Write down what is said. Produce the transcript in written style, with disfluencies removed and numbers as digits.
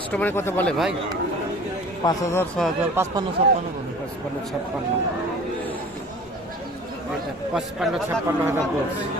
কাস্টমারের কথা বলে ভাই? 5000, 6000, 55, 56 বলে। 55, 56। এটা 55, 56 হাজার বলছে।